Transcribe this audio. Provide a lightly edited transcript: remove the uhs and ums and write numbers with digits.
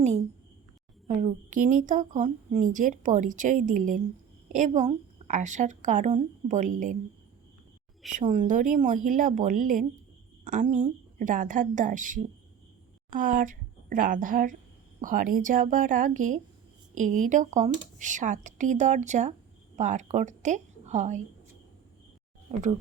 রুক্মিণী তখন নিজের পরিচয় দিলেন এবং আসার কারণ বললেন। সুন্দরী মহিলা বললেন, আমি রাধার দাসী, আর রাধার ঘরে যাবার আগে এই রকম 7টি দরজা পার করতে হয়।